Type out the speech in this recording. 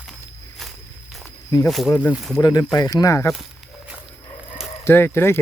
นี่ครับผมกำลังเดินไปข้างหน้าครับ จะได้เห็น